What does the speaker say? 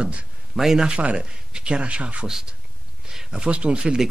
Mai în afară. Și chiar așa a fost. A fost un fel de